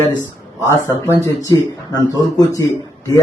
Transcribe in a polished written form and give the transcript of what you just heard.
ఆ సర్పంచ్ వచ్చి నన్ను తోలుకొచ్చి.